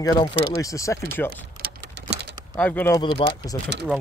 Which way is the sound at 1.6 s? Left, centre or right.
Right.